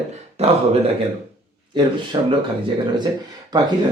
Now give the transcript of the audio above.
তা হবে না কেন? এর সামনেও খালি জায়গা রয়েছে। পাখিরা।